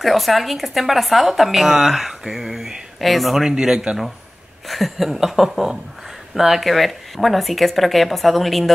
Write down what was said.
O sea, alguien que esté embarazado también. Ah, ok. Pero no es una indirecta, ¿no? No, nada que ver. Bueno, así que espero que haya pasado un lindo